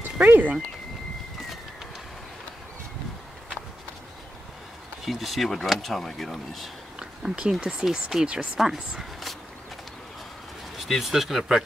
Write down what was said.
It's freezing. Keen to see what runtime I get on these. I'm keen to see Steve's response. Steve's first going to practice.